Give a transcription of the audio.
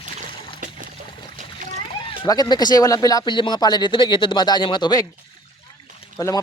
Bakit ba kasi walang pilapil yung mga palay dito, Big? Dito dumadaan yung mga tubig. Walang mga